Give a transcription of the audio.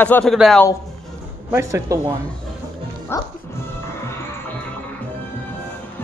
So I took an L. Nice took the one. Well.